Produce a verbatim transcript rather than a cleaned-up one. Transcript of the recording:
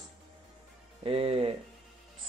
É,